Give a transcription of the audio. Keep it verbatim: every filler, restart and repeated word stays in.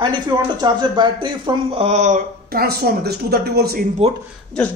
And if you want to charge a battery from uh, transformer, this two thirty volts input, just